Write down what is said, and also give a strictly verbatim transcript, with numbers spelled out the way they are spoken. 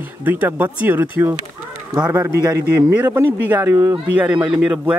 दुईटा बच्चीहरू थियो, घरबार बिगारिदिएँ, मेरो पनि बिगार्यो बिगारेँ मैले मेरो बुवा।